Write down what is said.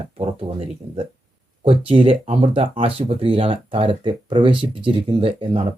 പുറത്തു വന്നിരിക്കുന്നത്. കൊച്ചിയിലെ അമൃത ആശുപത്രിയിലാണ് താരത്തെ പ്രവേശിപ്പിച്ചിരിക്കുന്നത് എന്നാണ്.